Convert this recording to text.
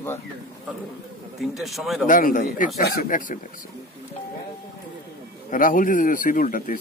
3টের সময়। দাঁড়ান দাঁড়ান, এক সেকেন্ড, এক সেকেন্ড, এক সেকেন্ড। রাহুল যে শিডিউলটাতে।